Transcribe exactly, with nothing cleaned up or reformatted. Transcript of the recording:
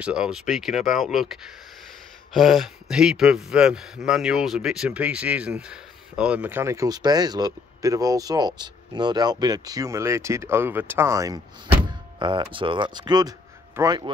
That I was speaking about. Look, uh, heap of um, manuals and bits and pieces and oh, mechanical spares, look, bit of all sorts. No doubt been accumulated over time. Uh, so that's good. Bright.